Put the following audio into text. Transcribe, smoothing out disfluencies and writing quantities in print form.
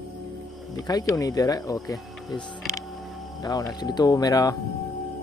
दिखाई क्यों नहीं दे रहा है? ओके, इस डाउन एक्चुअली। तो मेरा।